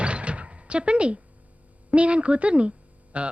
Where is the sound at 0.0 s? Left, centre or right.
Right.